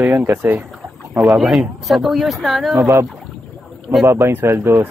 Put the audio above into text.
Yun kasi mababa yung Sa 2 years na ano. Mababa yung sweldo.